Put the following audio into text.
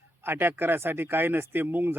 Attack करायसाठी काही नसते. मूंग.